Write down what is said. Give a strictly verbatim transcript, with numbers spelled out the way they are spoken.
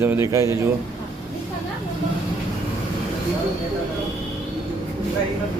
તમે દેખાય છે, જુઓ.